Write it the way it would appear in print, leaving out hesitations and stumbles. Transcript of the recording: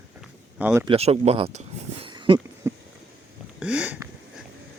Але пляшок багато.